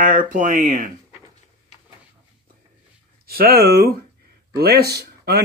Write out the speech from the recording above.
Plan. So, let's